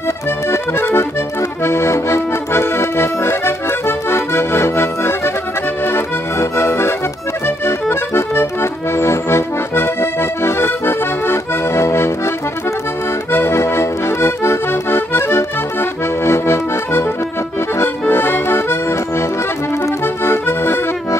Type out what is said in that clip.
(no speech)